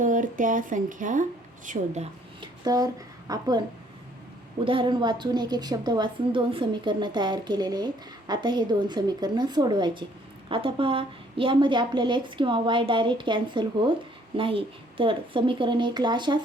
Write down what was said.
तर त्या संख्या शोधा. तर आपण उदाहरण वाचून, एक एक शब्द वाचून दोन समीकरणं तयार केलेले आहेत. आता हे दोन समीकरणं सोडवायचे. आता पहा, यामध्ये आपल्याला एक्स किंवा y direct cancel होत नाही, तर समीकरण एकला अशाच.